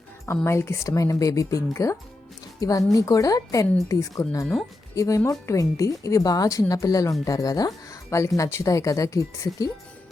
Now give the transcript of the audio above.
అమ్మాయిలకి ఇష్టమైన baby pink. ఇవన్నీ కూడా 10 తీసుకున్నాను. ఇవేమో 20. ఇవి బాగా చిన్నపిల్లలు ఉంటారు కదా, వాళ్ళకి నచ్చుతాయి కదా కిడ్స్కి.